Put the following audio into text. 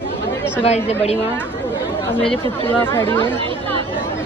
So guys ये बड़ी माँ और मेरी फुफ्फी वहाँ खड़ी है।